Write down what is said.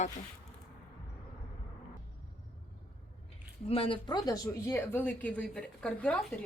В мене в продажу є великий вибір карбюраторів.